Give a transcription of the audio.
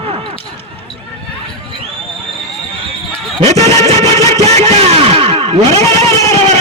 ఎదురు చప్పట్ల కేక! వర వర వర వర.